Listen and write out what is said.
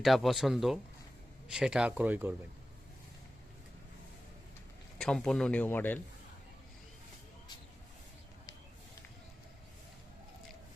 যেটা পছন্দ সেটা ক্রয় করবেন। সম্পূর্ণ নিউ মডেল।